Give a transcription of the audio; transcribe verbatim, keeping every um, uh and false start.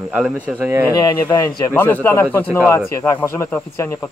Ale myślę, że nie. Nie, nie, nie będzie. Mamy w Myślę, że to planach będzie kontynuację, tak, możemy to oficjalnie.